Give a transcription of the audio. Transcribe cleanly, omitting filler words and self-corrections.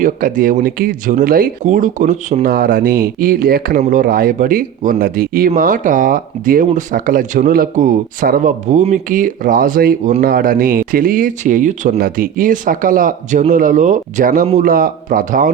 యొక్క దేవునికి జనులై కూడుకొనుచున్నారని ఈ లేఖనంలో రాయబడి ఉన్నది. ఈ మాట దేవుడు సకల జనులకు సర్వభూమికి రాజై ఉన్నాడని తెలియచేయుచున్నది. ఈ సకల జనులలో జనముల ప్రధానుడు.